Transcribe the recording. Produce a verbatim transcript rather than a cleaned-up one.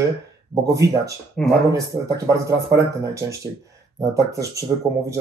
bo go widać. Mhm. Tak? On jest taki bardzo transparentny najczęściej. Tak też przywykło mówić.